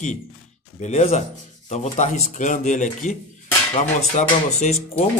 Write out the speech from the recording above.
Aqui, beleza? Então vou estar riscando ele aqui para mostrar para vocês como.